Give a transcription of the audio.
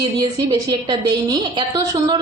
দিয়েছি, বেশি একটা দেইনি। এত সুন্দর।